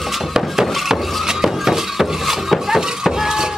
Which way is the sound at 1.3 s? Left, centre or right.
Centre.